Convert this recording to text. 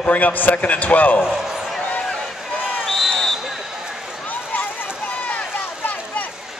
Bring up 2nd and 12.